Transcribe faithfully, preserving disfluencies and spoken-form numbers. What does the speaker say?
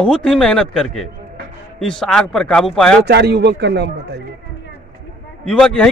बहुत ही मेहनत करके इस आग पर काबू पाया। दो चार युवक का नाम बताइए। युवक यहीं।